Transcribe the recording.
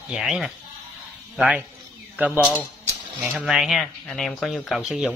Giải nè. Rồi, combo ngày hôm nay ha, anh em có nhu cầu sử dụng.